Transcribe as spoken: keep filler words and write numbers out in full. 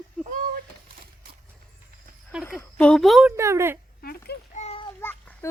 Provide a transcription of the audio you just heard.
ബൗബൗ ഉണ്ട് അവിടെ.